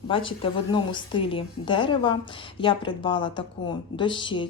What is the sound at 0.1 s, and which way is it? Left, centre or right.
A woman's voice, centre.